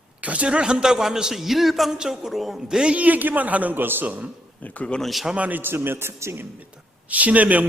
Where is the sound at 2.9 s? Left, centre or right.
Right.